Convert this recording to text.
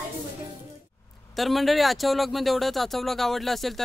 तर मंडळी, आजच्या व्लॉगमध्ये एवढंच. आजचा व्लॉग आवडला असेल तर.